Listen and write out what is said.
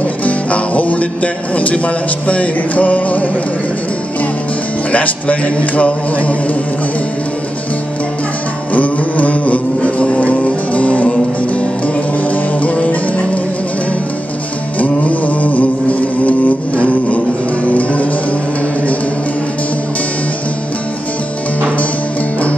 I hold it down to my last playing card. My last playing card. Ooh. Ooh.